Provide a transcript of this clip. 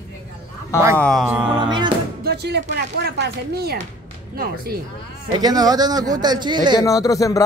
Ah. Por lo menos dos chiles por la cora para semilla. No, sí. Es que a nosotros nos gusta el chile. Es que nosotros sembramos.